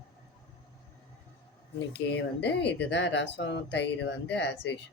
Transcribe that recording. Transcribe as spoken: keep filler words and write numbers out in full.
இன்றைக்கி வந்து இதுதான் ரசம், தயிர் வந்து ஆஸ் யூஷுவல்.